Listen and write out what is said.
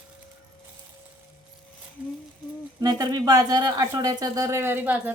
नाहीतर मी बाजार आठवड्याचा दर रविवारी बाजार.